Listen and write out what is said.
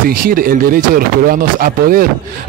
Restringir el derecho de los peruanos a poder